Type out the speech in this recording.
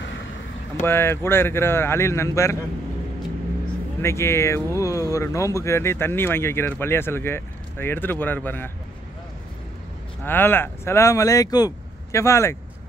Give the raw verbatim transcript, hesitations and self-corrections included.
நம்ம கூட இருக்கிற ஒரு அலில் நண்பர் இன்னைக்கு ஊ ஒரு நோம்புக்கு வேண்டி தண்ணி வாங்கி வைக்கிறார் பள்ளியாசலுக்கு. அதை எடுத்துகிட்டு போகிறாரு பாருங்க. ஆலா சலாம் அலைக்கும், கெஃபாலக்.